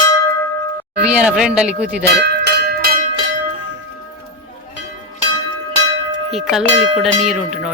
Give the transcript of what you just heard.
ವಿಯನ friend ಅಲ್ಲಿ ಕೂತಿದ್ದಾರೆ. ಈ ಕಲ್ಲಲ್ಲಿ ಕೂಡ ನೀರುಂಟು ನೋಡಿ.